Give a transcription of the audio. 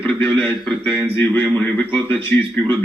Пред'являють претензії, вимоги, викладачі, співробітники.